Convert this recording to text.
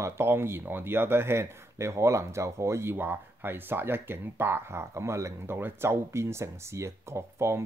啊，當然 on the other hand，你可能就可以話係殺一儆百嚇，咁啊令到咧周邊城市嘅各方。